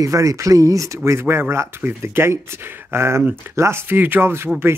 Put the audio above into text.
Very pleased with where we're at with the gate. Last few jobs will be